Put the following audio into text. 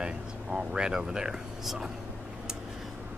It's all red over there. So.